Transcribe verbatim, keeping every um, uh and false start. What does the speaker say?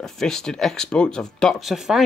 Fisted Exploits of Doctor Fate.